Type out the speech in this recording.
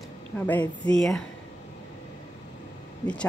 Vabbè, zia.